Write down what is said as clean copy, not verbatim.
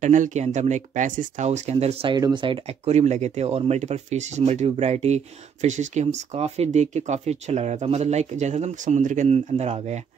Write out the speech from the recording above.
Tunnel के अंदर मतलब एक पैसेज था, उसके अंदर साइडों में साइड एक्वेरियम लगे थे और multiple fishes, multiple variety fishes की हम काफ़ी देख के काफ़ी अच्छा लग रहा था। मतलब लाइक जैसा हम समुद्र के अंदर आ गए।